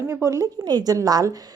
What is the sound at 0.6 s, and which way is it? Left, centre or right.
Speech, right.